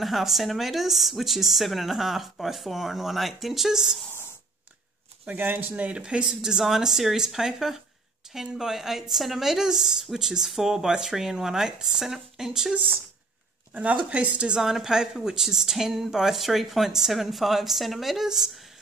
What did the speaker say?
Centimetres, which is 7.5 by 4 1/8 inches. We're going to need a piece of designer series paper, 10 by 8 centimetres, which is 4 by 3 1/8 inches. Another piece of designer paper, which is 10 by 3.75 centimetres.